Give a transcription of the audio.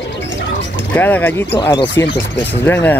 Cada gallito a 200 pesos. Vean nada.